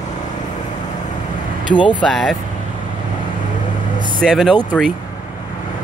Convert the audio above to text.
205-703.